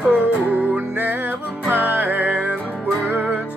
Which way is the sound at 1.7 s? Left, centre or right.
Right.